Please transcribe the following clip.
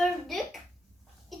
Gördük.